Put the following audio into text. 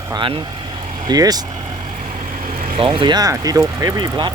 ผาน TH 245-6 Heavy Plus.